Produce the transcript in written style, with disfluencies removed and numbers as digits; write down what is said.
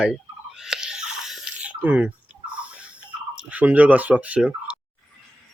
সুন্দর গাছ পাকছে।